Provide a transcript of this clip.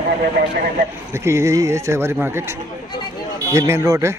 देखिए यही है चेरबारी मार्केट, ये मेन रोड है।